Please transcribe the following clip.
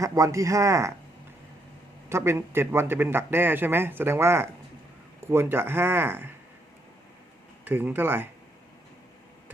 วันที่ 5 ถ้าเป็น 7 วันจะเป็นดักแด้ใช่ไหมแสดงว่า ควรจะ 5 ถึงเท่าไหร่